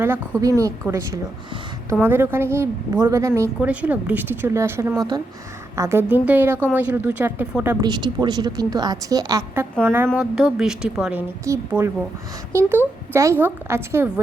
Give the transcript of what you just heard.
খুবই মেঘ করেছিল। তোমাদের ওখানে কি ভোরবেলা মেঘ করেছিল বৃষ্টি চলে আসার মতন? আগের দিন তো এরকম হয়েছিল, দু চারটে ফোঁটা বৃষ্টি পড়েছিল, কিন্তু আজকে একটা কণার মধ্যেও বৃষ্টি পড়েনি, কি বলবো। কিন্তু যাই হোক, আজকে।